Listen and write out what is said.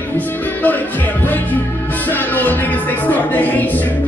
No, they can't break you. Shine on niggas, they start to hate you.